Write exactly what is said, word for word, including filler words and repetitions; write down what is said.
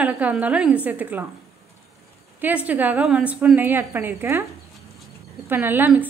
ஏலக்காய் இருந்தாலும் நீங்கள் சேர்த்துக்கலாம். டேஸ்ட்டுக்காக ஒன் ஸ்பூன் நெய் ஆட் பண்ணியிருக்கேன். இப்போ நல்லா மிக்ஸ்.